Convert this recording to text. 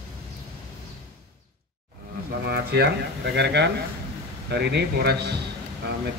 Selamat siang rekan-rekan. Hari ini Polres Metro.